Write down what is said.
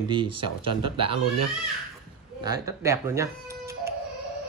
Đi sẹo chân rất đã luôn nhá. Đấy, rất đẹp luôn nhá.